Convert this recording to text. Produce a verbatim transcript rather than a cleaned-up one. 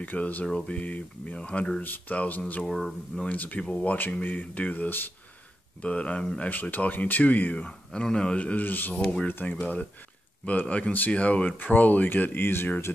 Because there will be, you know, hundreds, thousands, or millions of people watching me do this, but I'm actually talking to you. I don't know, it's just a whole weird thing about it. But I can see how it would probably get easier to